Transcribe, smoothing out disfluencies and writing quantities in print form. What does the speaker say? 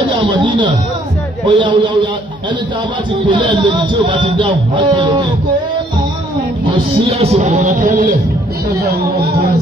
Alájà Mọ̀dínà, óyá óyá óyá, ẹni tá a bá ti pè lẹ́ẹ̀mejì tí ò bá ti dáhùn, á pè lómi. Kò sí àsìkò kankan lẹ̀.